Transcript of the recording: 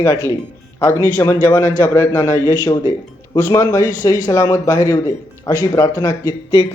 गाठली. अग्निशमन जवानांच्या प्रयत्नांना यश येऊ दे, उस्मानभाई सही सलामत बाहेर येऊ दे, अशी प्रार्थना कित्येक.